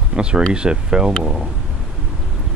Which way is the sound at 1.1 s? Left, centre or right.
Centre.